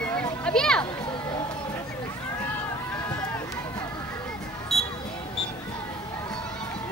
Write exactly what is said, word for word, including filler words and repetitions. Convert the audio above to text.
Abiel.